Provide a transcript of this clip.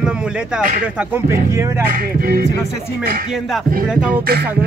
Muleta, pero está con quiebra, que si no sé si me entienda, pero estamos pensando.